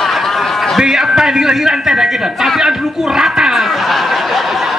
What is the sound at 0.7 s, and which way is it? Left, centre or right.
A man's voice, centre.